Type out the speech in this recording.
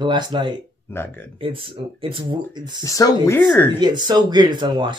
The Last Knight. Not good. It's so weird. Yeah, it's so weird. It's unwatchable.